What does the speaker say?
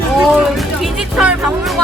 디지털 박물관.